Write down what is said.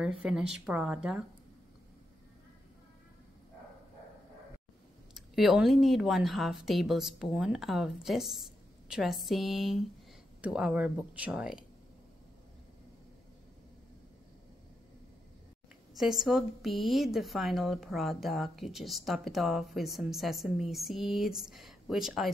Finished product. We only need 1/2 tablespoon of this dressing to our bokchoy. This will be the final product. You just top it off with some sesame seeds, which I